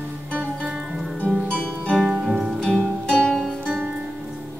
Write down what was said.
(no speech)